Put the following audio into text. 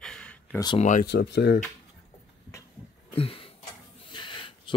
Got some lights up there. So